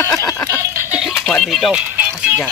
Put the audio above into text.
Wadidaw, asik.